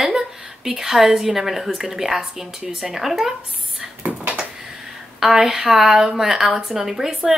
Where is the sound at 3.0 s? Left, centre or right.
Centre.